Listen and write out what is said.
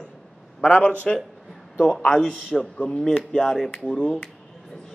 બરાબર છે? તો આયુષ્ય ગમે ત્યારે પૂરું.